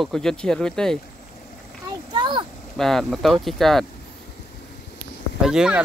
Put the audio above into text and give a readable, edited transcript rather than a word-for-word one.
ក៏យន្តជិះរួចទេ បាទម៉ូតូជិះកើតហើយយើង។